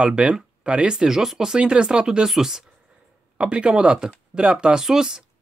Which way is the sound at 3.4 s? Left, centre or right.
Centre.